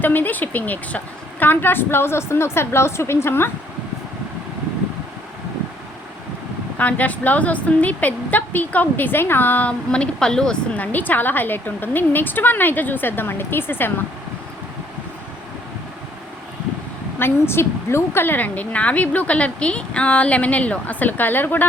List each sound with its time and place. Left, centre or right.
0.0 s speech: left
6.7 s a woman's voice: left
9.9 s speech: centre
10.8 s speech: left
17.2 s a woman's voice: left